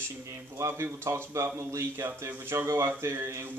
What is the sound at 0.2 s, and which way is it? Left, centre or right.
Speech, right.